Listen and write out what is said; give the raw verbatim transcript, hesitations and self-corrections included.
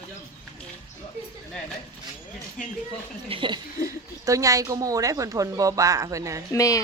ตัวใหญ่กว่าหมู่ได้เพิ่นผลบ่บะเพิ่นน่ะ แม่